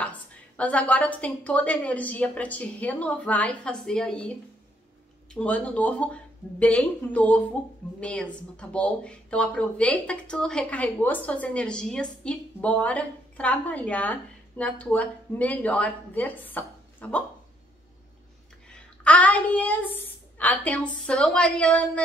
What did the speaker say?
Mas agora tu tem toda a energia para te renovar e fazer aí um ano novo bem novo mesmo, tá bom? Então aproveita que tu recarregou as tuas energias e bora trabalhar na tua melhor versão, tá bom? Áries, atenção, Ariana.